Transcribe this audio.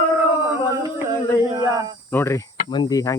ನೋಡ್ರಿ ಮಂದಿ.